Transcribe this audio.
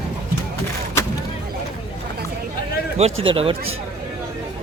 ಬರ್ಚಿ ದೊಡ್ಡ ಬರ್ಚಿ.